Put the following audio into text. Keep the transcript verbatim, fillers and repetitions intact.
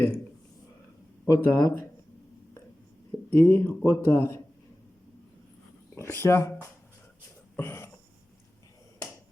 Отак. І отак. Вся.